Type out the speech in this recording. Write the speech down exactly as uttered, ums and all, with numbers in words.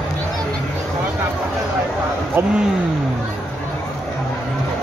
อืม